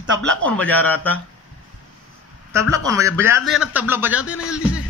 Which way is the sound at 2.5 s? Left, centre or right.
Centre.